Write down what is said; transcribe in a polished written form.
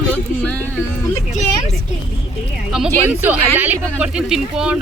ಅಮ್ಮ ಬಂತು, ಲಾಲಿಪಾಪ್ ಕೊಡ್ತೀನಿ ತಿನ್ಕೊಂಡು.